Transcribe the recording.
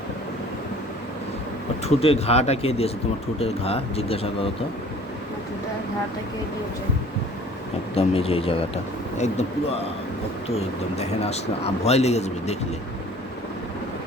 ঠোঁটের ঘাটা কে দিয়েছে? তোমার ঠোঁটের ঘা জিজ্ঞাসা করো তো। ঠোঁটের ঘাটা কে দিয়েছে? একদম এই যে এই জায়গাটা একদম পুরো গর্ত একদম, দেখেন আসলে ভয় লেগে যাবে দেখলে।